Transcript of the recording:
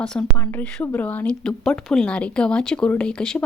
पासून पांढरी शुभ्र आणि दुप्पट फुलणारी गव्हाची कुरडई कशी.